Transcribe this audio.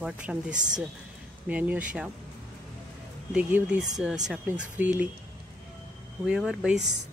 Bought from this manure shop. They give these saplings freely. Whoever buys.